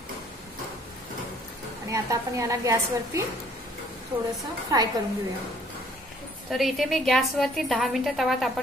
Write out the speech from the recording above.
आणि आता आपण याला गॅसवरती थोडंसं फ्राय करून घेऊया. तर इथे मी गॅसवरती 10 मिनिटं तवा तापत.